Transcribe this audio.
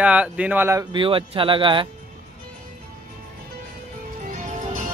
दिन वाला व्यू अच्छा लगा है।